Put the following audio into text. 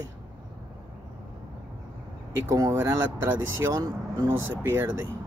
Y como verán, la tradición no se pierde.